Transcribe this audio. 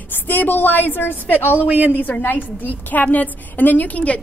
Stabilizers fit all the way in. These are nice deep cabinets. And then you can get